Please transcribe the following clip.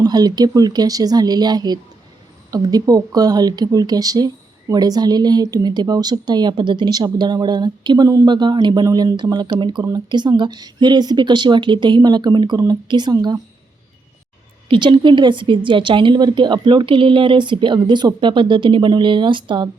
हलके फुलके असे झालेले आहेत. अगदी पोकळ हलके फुलके असे वडे झालेले आहेत. तुम्ही ते पाहू शकता. या पद्धतीने साबुदाणा वडा नक्की बनवून बघा आणि बनवल्यानंतर मला कमेंट करून नक्की सांगा. ही रेसिपी कशी वाटली तेही मला कमेंट करून नक्की सांगा. Kitchen queen recipes या चॅनलवरती अपलोड केलेल्या रेसिपी अगदी सोप्या पद्धतीने बनवलेल्या असतात.